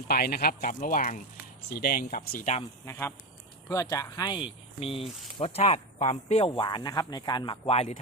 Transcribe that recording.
ไปนะครับกับระหว่างสีแดงกับสีดำนะครับ เพื่อจะให้มีรสชาติความเปรี้ยวหวานนะครับ ในการหมักไวน์หรือ